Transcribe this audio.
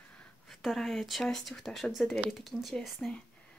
Вторая часть. Ух ты, что это за двери такие интересные?